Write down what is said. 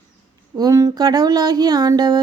உம் கடவுளாகிய ஆண்டவர்.